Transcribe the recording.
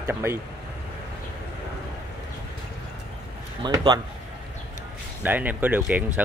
300i mới toanh, để anh em có điều kiện sở.